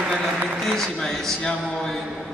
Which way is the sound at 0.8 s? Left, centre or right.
Centre.